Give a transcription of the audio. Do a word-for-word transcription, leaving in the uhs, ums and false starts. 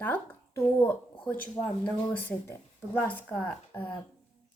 Так, то хочу вам наголосити, будь ласка, е,